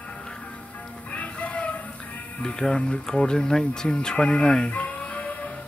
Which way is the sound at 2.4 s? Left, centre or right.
Centre.